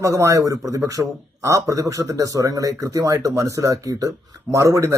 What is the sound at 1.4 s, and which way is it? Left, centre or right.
A man's voice, right.